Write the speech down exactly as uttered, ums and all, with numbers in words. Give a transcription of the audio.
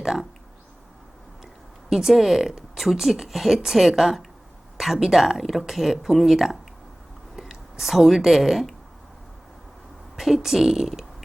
이제 조직 해체가 답이다, 이렇게 봅니다. 서울대 폐지.